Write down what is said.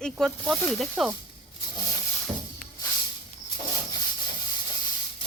এই কতই দেখছো?